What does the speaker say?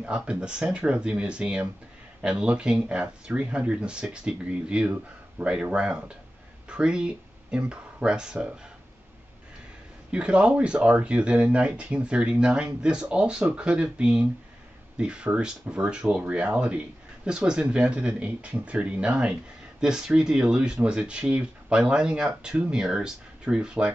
Up in the center of the museum and looking at 360-degree view right around. Pretty impressive. You could always argue that in 1939, this also could have been the first virtual reality. This was invented in 1839. This 3D illusion was achieved by lining up two mirrors to reflect